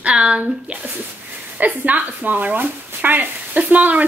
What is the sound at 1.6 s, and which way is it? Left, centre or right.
Speech, right.